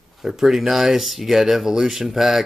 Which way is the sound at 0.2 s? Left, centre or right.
Centre.